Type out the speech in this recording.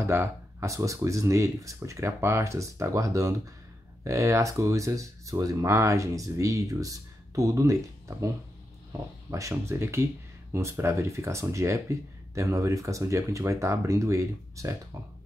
Guardar as suas coisas nele. Você pode criar pastas, tá guardando as coisas, suas imagens, vídeos, tudo nele, tá bom? Ó, baixamos ele aqui, vamos esperar a verificação de app. Terminou a verificação de app, a gente vai estar abrindo ele, certo? Ó,